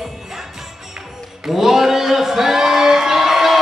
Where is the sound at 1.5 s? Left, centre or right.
Centre.